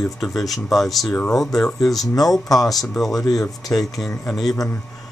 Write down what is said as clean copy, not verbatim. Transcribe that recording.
Of division by zero. There is no possibility of taking an even